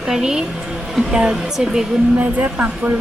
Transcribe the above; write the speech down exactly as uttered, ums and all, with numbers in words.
তরকারি, এটা হচ্ছে বেগুন ভাজা, পাঁপড়।